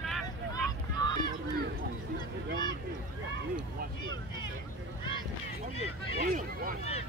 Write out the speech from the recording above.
Watch this. Oh yeah, Liam.